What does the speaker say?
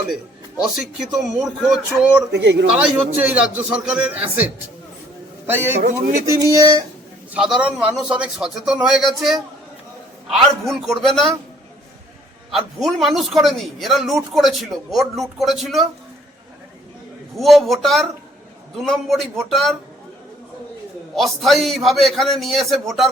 অশিক্ষিত মূর্খ চোর, তারাই হচ্ছে এই রাজ্য সরকারের অ্যাসেট। তাই এই দুর্নীতি নিয়ে সাধারণ মানুষ অনেক সচেতন হয়ে গেছে, আর ভুল করবে না। আর ভুল মানুষ করেনি, এরা লুট করেছিল, ভোট লুট করেছিল। ভুয়ো ভোটার, দু নম্বরই ভোটার অস্থায়ীভাবে এখানে নিয়ে এসে ভোটার।